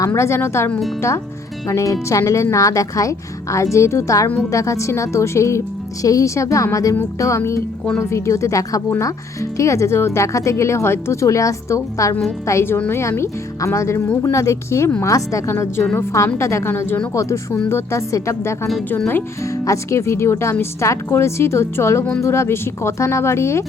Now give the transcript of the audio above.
আমরা যেন তার মুখটা মানে চ্যানেলে না দেখাই। আর যেহেতু তার মুখ দেখাচ্ছি না, তো সেই সেই হিসাবে আমাদের মুখটাও আমি কোনো ভিডিওতে দেখাবো না, ঠিক আছে? তো দেখাতে গেলে হয়তো চলে আসতো তার মুখ, তাই জন্যই আমি আমাদের মুখ না দেখিয়ে মাছ দেখানোর জন্য, ফার্মটা দেখানোর জন্য, কত সুন্দর তার সেট দেখানোর জন্যই আজকে ভিডিওটা আমি স্টার্ট করেছি। তো চলো বন্ধুরা, বেশি কথা না বাড়িয়ে।